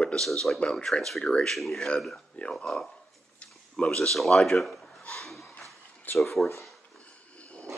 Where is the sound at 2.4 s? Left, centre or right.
Centre.